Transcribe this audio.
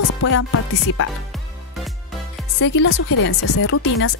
puedan participar. Seguir las sugerencias de rutinas.